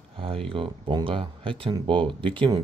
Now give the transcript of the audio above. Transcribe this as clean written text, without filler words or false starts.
아, 이거 뭔가 하여튼 뭐 느낌은.